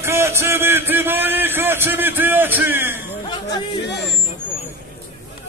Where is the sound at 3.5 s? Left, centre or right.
Left.